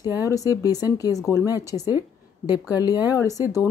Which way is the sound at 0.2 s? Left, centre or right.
Centre.